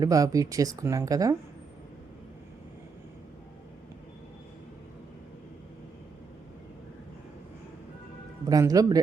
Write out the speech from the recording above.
బాగా బీట్ చేసుకున్నాం కదా. ఇప్పుడు అందులో